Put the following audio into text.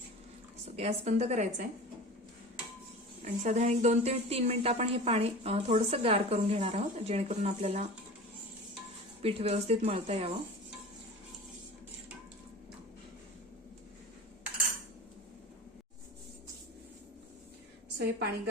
So gas बंद करायचा आहे आणि साधारण एक 2 ते 3 मिनिटं आपण हे पाणी थोडंसं गार करून घेणार आहोत, जेणेकरून आपल्याला पीठ व्यवस्थित मळता यावं. सो हे पाणी